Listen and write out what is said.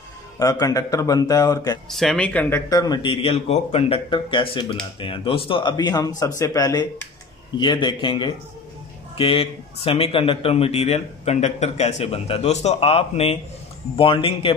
Conductor बनता है और सेमीकंडक्टर मटेरियल को कंडक्टर कैसे बनाते हैं। दोस्तों अभी हम सबसे पहले ये देखेंगे कि semiconductor material conductor कैसे बनता है। दोस्तों आपने बॉन्डिंग के